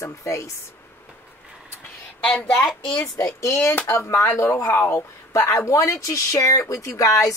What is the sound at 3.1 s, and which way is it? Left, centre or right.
Speech, left.